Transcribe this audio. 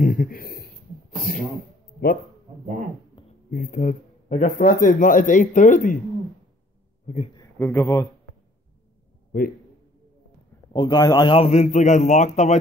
What? He's dead. I got stressed. It's not. It's 8:30. Okay, let's go forward. Wait. Oh, guys, I have Vincent guys locked up right.